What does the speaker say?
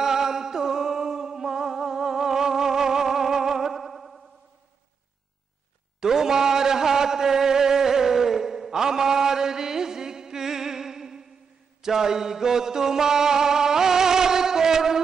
তোমার, তোমার হাতে আমার রিজিক, চাই গো তোমার।